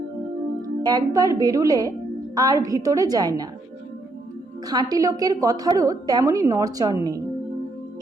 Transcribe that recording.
একবার বেরুলে আর ভিতরে যায় না। খাঁটি লোকের কথারও তেমনই নড়চড় নেই।